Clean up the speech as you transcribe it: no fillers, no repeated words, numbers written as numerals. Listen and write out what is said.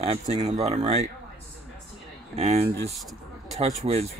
App thing in the bottom right, and just TouchWiz